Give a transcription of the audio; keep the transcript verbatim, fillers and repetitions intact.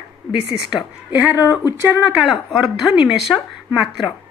ବିଶିଷ୍ଟ। ଏହାର ଉଚ୍ଚାରଣ କାଳ ଅର୍ଦ୍ଧନିମେଷ ମାତ୍ର।